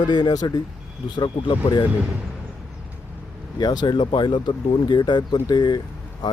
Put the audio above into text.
येण्यासाठी दुसरा कुठला पर्याय नाही. या साईडला पाहिलं तर दोन गेट आहेत, पण ते.